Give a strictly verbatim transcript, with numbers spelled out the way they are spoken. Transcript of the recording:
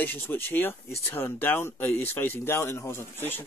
Switch here is turned down, uh, is facing down in the horizontal position.